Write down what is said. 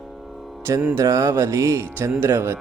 Chandravali Chandravati.